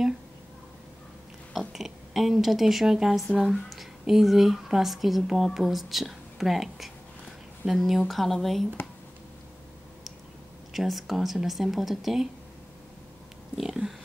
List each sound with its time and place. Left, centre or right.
1.5 s speech: centre
10.7 s speech: centre
13.6 s pig: centre